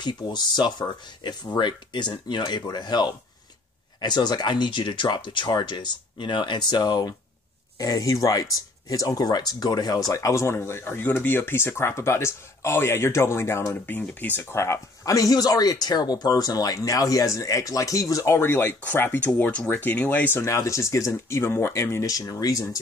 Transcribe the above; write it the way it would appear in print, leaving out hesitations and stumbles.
People will suffer if Rick isn't, you know, able to help. And so it's like, I need you to drop the charges, you know? And so, and he writes, his uncle writes, go to hell. It's like, I was wondering, like, are you going to be a piece of crap about this? Oh yeah, you're doubling down on being a piece of crap. I mean, he was already a terrible person. Like, now he has an ex, like, he was already, like, crappy towards Rick anyway. So now this just gives him even more ammunition and reason to.